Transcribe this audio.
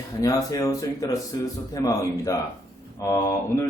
안녕하세요. 스윙테라스 소테마왕입니다. 오늘